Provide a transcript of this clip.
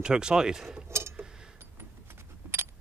I'm too excited.